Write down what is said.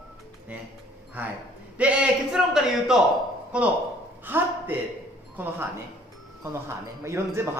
ね。はい。で、結論から言うと、この歯って、この歯ね、この歯ね、まあ、いろんな全部歯。